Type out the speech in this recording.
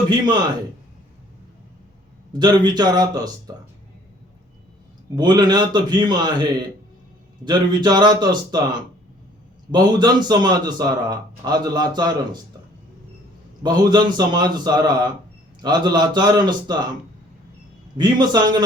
भीम आहे जर विचारात असता, बोलण्यात भीम आहे जर विचारात असता, बहुजन समाज सारा आज लाचार नसता, बहुजन समाज सारा आज लाचार नसता. भीम सांगणार.